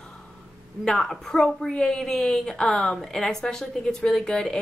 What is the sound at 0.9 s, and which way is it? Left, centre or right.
A woman's voice, centre.